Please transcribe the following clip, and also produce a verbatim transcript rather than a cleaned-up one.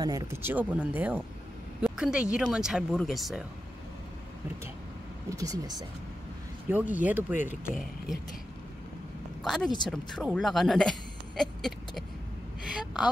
이렇게 찍어보는데요. 근데 이름은 잘 모르겠어요. 이렇게 이렇게 생겼어요. 여기 얘도 보여드릴게. 이렇게 꽈배기처럼 틀어 올라가는 애. 이렇게.